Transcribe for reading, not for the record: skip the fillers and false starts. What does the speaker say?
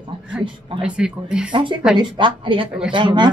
はい、大成功です。大成功ですか？ありがとうございます。